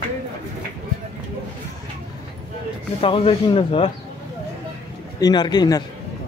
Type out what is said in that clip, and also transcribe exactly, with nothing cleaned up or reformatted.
यो trouser किन्नु छ, inner के इनर।